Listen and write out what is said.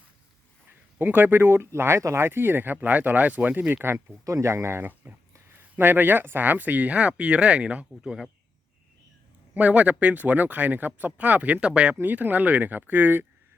ผมเคยไปดูหลายต่อหลายที่นะครับ หลายต่อหลายสวนที่มีการปลูกต้นยางนาเนาะ ในระยะ3 4 5 ปีแรกนี่เนาะคุณผู้ชมครับ ไม่ว่าจะเป็นสวนของใครนะครับ สภาพเห็นแต่แบบนี้ทั้งนั้นเลยนะครับ คือ